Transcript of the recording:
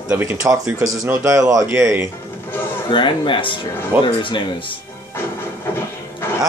That we can talk through because there's no dialogue, yay. Grandmaster, whatever his name is.